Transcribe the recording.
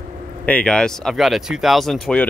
Hey guys, I've got a 2000 Toyota